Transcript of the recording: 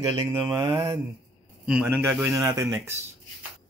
Galing naman. Anong gagawin na natin next?